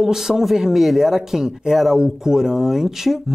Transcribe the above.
Solução vermelha era quem? Era o corante.